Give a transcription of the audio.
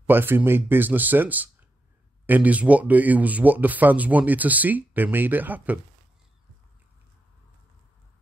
But if it made business sense and it was what the fans wanted to see, they made it happen.